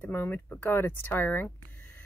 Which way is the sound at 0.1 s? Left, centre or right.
Left.